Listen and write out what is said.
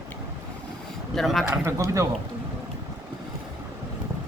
ধরো মা। আরেকটা কবিতা।